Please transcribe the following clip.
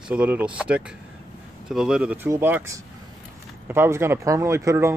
so that it'll stick to the lid of the toolbox. If I was going to permanently put it on